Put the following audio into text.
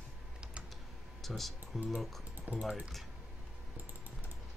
Just look like.